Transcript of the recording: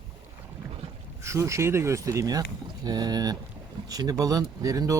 Şu şeyi de göstereyim ya. Şimdi balığın derinde.